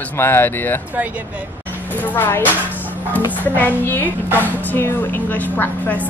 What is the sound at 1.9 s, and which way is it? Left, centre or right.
Speech, left.